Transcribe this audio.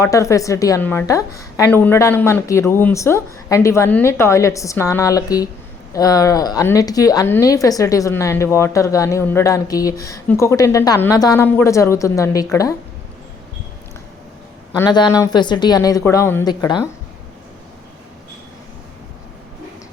Water facility అనమాట. And ఉండడానికి మనకి రూమ్స్ అండ్ ఇవన్నీ టాయిలెట్స్, స్నానాలకి అన్నిటికీ అన్ని ఫెసిలిటీస్ ఉన్నాయండి. వాటర్ కానీ ఉండడానికి. ఇంకొకటి ఏంటంటే అన్నదానం కూడా జరుగుతుందండి ఇక్కడ. అన్నదానం ఫెసిలిటీ అనేది కూడా ఉంది ఇక్కడ.